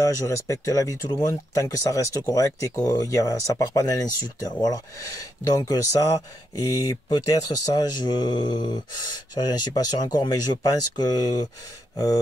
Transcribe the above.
Je respecte l'avis de tout le monde tant que ça reste correct et que ça part pas dans l'insulte. Voilà. Donc ça, et peut-être ça, je ne suis pas sûr encore, mais je pense que